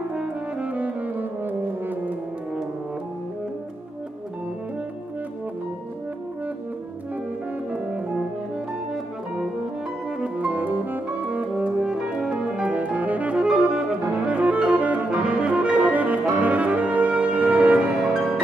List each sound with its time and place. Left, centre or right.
0.1 s brass instrument: centre
10.2 s music: right
12.6 s saxophone: right